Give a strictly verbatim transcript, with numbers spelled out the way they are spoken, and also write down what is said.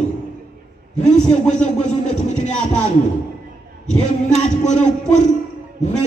ልብስ የጎዘጎዙለት ምክንያት አለ። የማትቆረቁር።